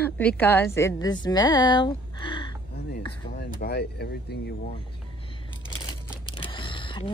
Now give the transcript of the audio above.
Because it the smell. Honey, it's fine. Buy everything you want.